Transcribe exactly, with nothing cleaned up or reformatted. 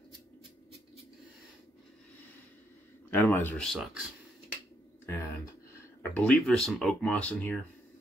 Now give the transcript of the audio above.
Atomizer sucks. And I believe there's some oak moss in here.